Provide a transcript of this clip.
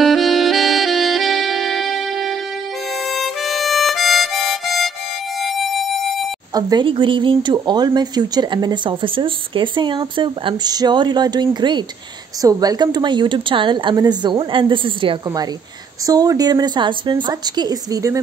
A very good evening to all my future MNS officers. कैसे हैं आप सब? I'm sure you are doing great. So welcome to my YouTube channel MNS Zone and this is Riya Kumari. So dear MNS aspirants, आज के इस video में